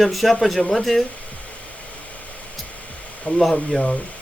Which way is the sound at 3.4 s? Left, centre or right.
Centre.